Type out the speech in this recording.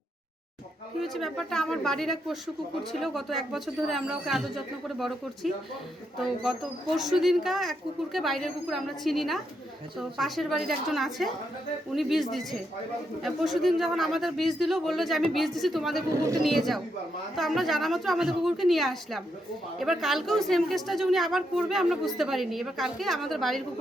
কি হয়েছে ব্যাপারটা, আমার বাড়ির এক পোষ্য কুকুর ছিল, গত এক বছর ধরে আমরা ওকে আদর যত্ন করে বড় করছি। তো গত পরশু দিনকা এক কুকুরকে, বাইরের কুকুর আমরা চিনি না, তো পাশের বাড়ির একজন আছে, উনি বীজ দিচ্ছে। পরশু দিন যখন আমাদের বীজ দিল, বললো যে আমি বীজ দিচ্ছি, তোমাদের কুকুরকে নিয়ে যাও। তো আমরা জানা মাত্র আমাদের কুকুরকে নিয়ে আসলাম। এবার কালকেও সেম কেসটা যে উনি আবার করবে আমরা বুঝতে পারিনি। এবার কালকে আমাদের বাড়ির কুকুর।